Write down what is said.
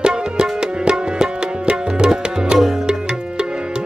(no speech)